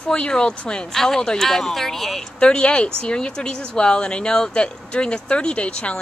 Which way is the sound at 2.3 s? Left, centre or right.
Left.